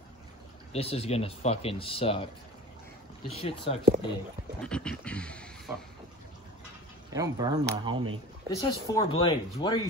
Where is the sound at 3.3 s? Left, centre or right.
Centre.